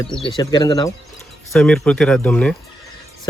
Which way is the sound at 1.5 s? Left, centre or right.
Centre.